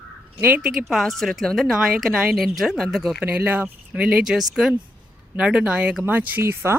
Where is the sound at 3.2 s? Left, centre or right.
Centre.